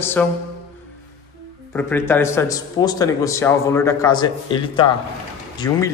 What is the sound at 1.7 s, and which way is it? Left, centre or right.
Speech, centre.